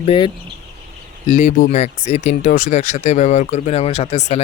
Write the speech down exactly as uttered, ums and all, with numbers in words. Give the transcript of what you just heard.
Bed, লিবুম্যাক্স, এই তিনটে ওষুধ একসাথে ব্যবহার করবেন এবং সাথে স্যালাইন।